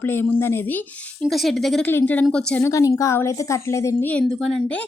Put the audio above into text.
ఏముందనేది. ఇంకా షెడ్ దగ్గర క్లీన్ చేయడానికి వచ్చాను, కానీ ఇంకా ఆవులు అయితే కట్టలేదండి. ఎందుకనంటే.